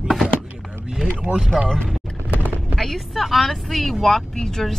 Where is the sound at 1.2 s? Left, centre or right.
Right.